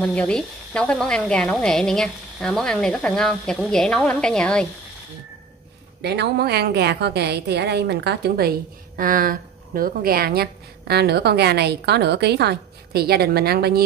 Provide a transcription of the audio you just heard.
Mình vừa biết nấu cái món ăn gà nấu nghệ này nha. Món ăn này rất là ngon và cũng dễ nấu lắm cả nhà ơi. Để nấu món ăn gà kho nghệ thì ở đây mình có chuẩn bị nửa con gà nha. Nửa con gà này có nửa ký thôi, thì gia đình mình ăn bao nhiêu.